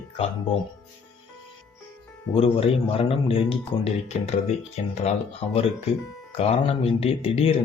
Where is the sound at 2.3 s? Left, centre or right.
Left.